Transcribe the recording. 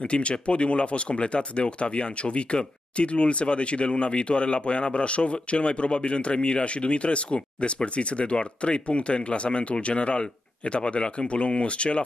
în timp ce podiumul a fost completat de Octavian Ciovică. Titlul se va decide luna viitoare la Poiana Brașov, cel mai probabil între Mirea și Dumitrescu, despărțiți de doar 3 puncte în clasamentul general. Etapa de la Câmpul Lung Muscel a